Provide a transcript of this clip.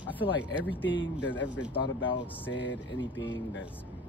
I feel like everything that's ever been thought about, said, anything that's